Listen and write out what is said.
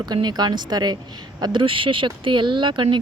ಕಣ್ಣಿಗೆ ಕಾಣಿಸ್ತಾರೆ. ಅದೃಶ್ಯ ಶಕ್ತಿ ಎಲ್ಲ ಕಣ್ಣಿಗೆ.